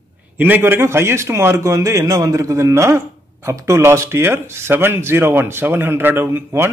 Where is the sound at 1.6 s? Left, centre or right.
Right.